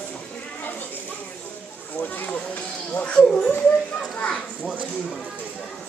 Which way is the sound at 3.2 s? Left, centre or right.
Centre.